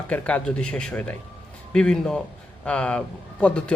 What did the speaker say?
বাক্যের কাজ যদি শেষ হয়ে যায়, বিভিন্ন পদ্ধতি।